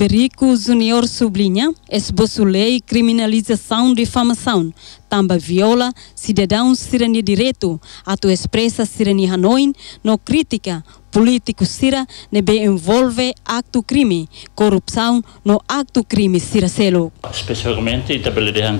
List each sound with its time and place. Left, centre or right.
0.0 s speech: right